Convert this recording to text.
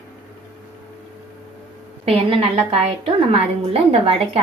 இப்போ எண்ணெய் நல்லா காயட்டும். நம்ம அதுக்குள்ள இந்த வடைக்கு